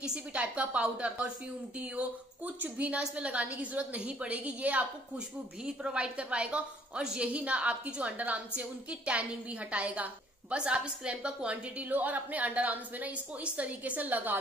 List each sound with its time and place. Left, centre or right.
0.0 s a woman's voice: right
5.9 s a woman's voice: centre
11.5 s a woman's voice: right